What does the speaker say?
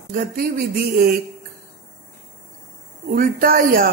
गतिविधि 1, उल्टा या।